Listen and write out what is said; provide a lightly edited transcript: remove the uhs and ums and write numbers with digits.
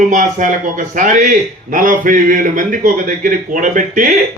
మాసాలకు ఒకసారి 40,000 మందికి ఒక దగ్గర కూడబెట్టి.